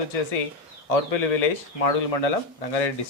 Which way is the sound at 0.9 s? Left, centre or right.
Left.